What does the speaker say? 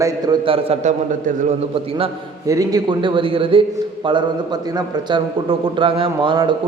2026 சட்டமன்ற தேர்தல் வந்து பார்த்திங்கன்னா நெருங்கி கொண்டு வருகிறது. பலர் வந்து பார்த்திங்கன்னா பிரச்சாரம் கூட்டம் கூட்டுறாங்க, மாநாடு.